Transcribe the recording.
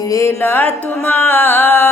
मिळेल तुम्हा.